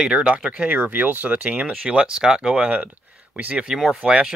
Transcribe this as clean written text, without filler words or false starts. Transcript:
Later, Dr. K reveals to the team that she let Scott go ahead. We see a few more flashes.